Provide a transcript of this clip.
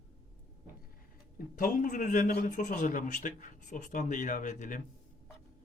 Tavuğumuzun üzerine bakın sos hazırlamıştık. Sostan da ilave edelim.